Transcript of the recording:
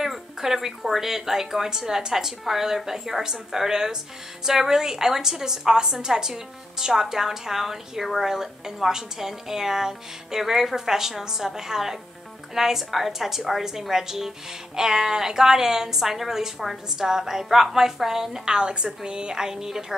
Could have recorded like going to that tattoo parlor, but here are some photos. So I went to this awesome tattoo shop downtown here where I live in Washington, and they're very professional and stuff. I had a nice tattoo artist named Reggie, and I got in, signed the release forms and stuff. I brought my friend Alex with me. I needed her.